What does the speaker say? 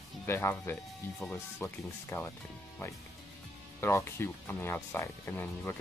They have the evilest looking skeleton. Like, they're all cute on the outside, and then you look